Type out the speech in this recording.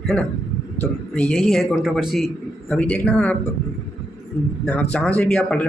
है ना। तो यही है कंट्रोवर्सी। अभी देखना आप जहाँ से भी आप पढ़।